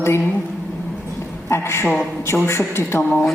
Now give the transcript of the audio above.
দিন 164তম।